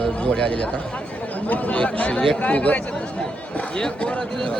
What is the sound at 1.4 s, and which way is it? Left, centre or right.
Speech, left.